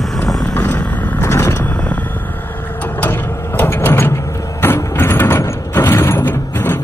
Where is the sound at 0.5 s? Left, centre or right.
Left.